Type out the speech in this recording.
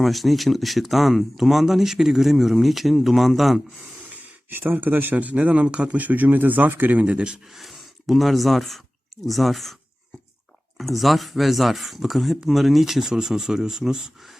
Amaçlı. Niçin? Işıktan. Dumandan hiçbiri göremiyorum. Niçin? Dumandan. İşte arkadaşlar, neden anlamı katmış ve cümlede zarf görevindedir. Bunlar zarf, zarf, zarf ve zarf. Bakın hep bunları niçin sorusunu soruyorsunuz.